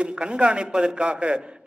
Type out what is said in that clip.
கண்காணிப்பதற்காக.